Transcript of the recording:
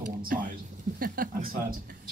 To one side and said,